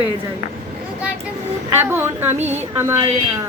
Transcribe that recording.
হয়ে যায়। এবং আমি আমার।